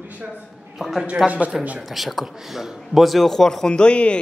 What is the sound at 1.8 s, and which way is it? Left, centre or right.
Speech, centre.